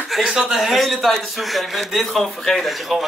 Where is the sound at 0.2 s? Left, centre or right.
Centre.